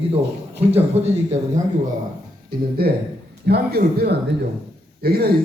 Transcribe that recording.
여기도 군청 소재지기 때문에 향교가 있는데 향교를 빼면 안 되죠. 여기는.